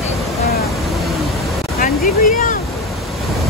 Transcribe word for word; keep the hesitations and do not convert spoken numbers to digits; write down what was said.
हाँ जी भैया।